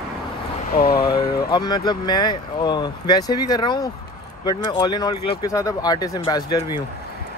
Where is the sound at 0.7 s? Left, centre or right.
Left.